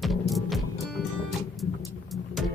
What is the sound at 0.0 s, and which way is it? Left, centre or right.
Music, centre.